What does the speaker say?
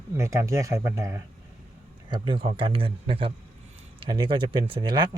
ในการแก้ไขปัญหา ครับเรื่องของการเงินนะครับ อันนี้ก็จะเป็นสัญลักษณ์